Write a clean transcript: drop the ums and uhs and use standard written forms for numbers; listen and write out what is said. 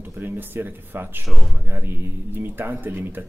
Per il mestiere che faccio magari limitante e limitativo.